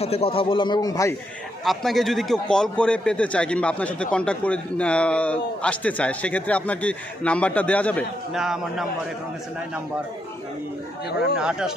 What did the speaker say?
সাথে কথা বললাম। এবং ভাই, আপনাকে যদি কেউ কল করে পেতে চায় কিংবা আপনার সাথে কন্ট্যাক্ট করে আসতে চায়, সেক্ষেত্রে আপনার কি নাম্বারটা দেওয়া যাবে? না, আমার নাম্বার এখন কাছে নাই। নাম্বার আমি যখন আপনি হাট।